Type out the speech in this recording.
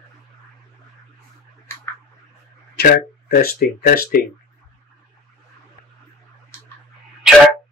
Check, testing, testing. Check.